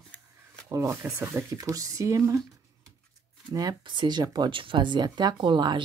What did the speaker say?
Coloca essa daqui por cima, né? Você já pode fazer até a colagem.